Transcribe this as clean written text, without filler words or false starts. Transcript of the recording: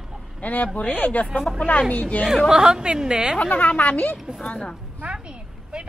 E ne buri, Diyos ko, makula mi, Jenny. Wa pin ne. Ano ha, mami? Ano? Mami.